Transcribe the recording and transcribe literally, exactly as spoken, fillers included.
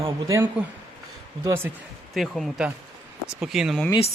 Будинку в досить тихому та спокійному місці.